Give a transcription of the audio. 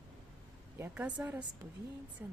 Яка зараз повінця.